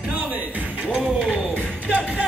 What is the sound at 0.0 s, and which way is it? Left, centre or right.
Music, right.